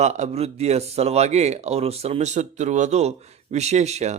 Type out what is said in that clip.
ಅಭಿವೃದ್ಧಿಯ ಸಲುವಾಗಿ ಅವರು ಶ್ರಮಿಸುತ್ತಿರುವುದು ವಿಶೇಷ.